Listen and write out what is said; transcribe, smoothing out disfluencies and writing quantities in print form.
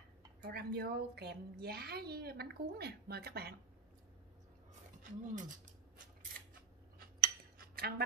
Rau răm vô kèm giá với bánh cuốn nè, mời các bạn. Ăn bánh.